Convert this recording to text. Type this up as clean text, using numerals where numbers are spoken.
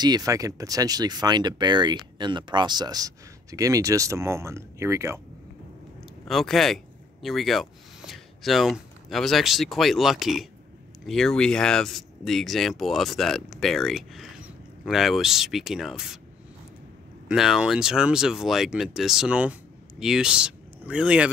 See if I can potentially find a berry in the process. So give me just a moment. Here we go. Okay, here we go. So I was actually quite lucky. Here we have the example of that berry that I was speaking of. Now, in terms of like medicinal use, really haven't